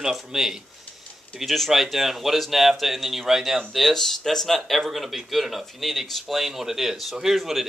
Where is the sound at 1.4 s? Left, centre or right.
Centre.